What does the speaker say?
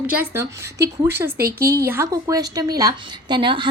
जास्त ती खुश असते की ह्या गोकुळाष्टमीला त्यानं हा.